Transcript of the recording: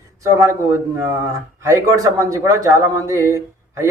So మనకు high court సంబంధించి కూడా చాలామంది.